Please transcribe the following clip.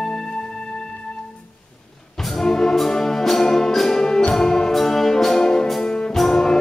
(no speech)